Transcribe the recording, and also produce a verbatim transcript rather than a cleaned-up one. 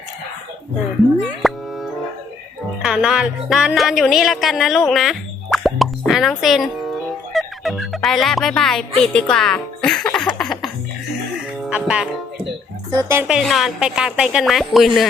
อืม อ่านอนนอนนอนอยู่นี่แล้วกันนะลูกนะ อ่ะน้องซิน ไปแล้วบ๊ายบายปิดดีกว่า เอาไป ซื้อเต็นท์ไปนอนไปกางเต็นท์กันไหมอุ้ยเหนื่อย